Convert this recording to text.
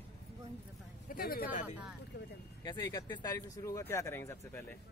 कैसे 31 तारीख से शुरू होगा, क्या करेंगे सबसे पहले?